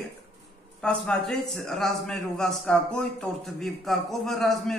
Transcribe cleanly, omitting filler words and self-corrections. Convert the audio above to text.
Посмотреть размер у вас какой, торт какого размера.